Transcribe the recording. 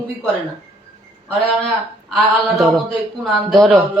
করে না। আরে আল্লাহর রহমতে কোন ধরো।